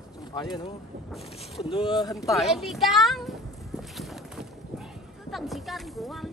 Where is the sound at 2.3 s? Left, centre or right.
Centre.